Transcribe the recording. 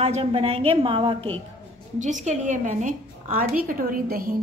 आज हम बनाएंगे मावा केक, जिसके लिए मैंने आधी कटोरी दही।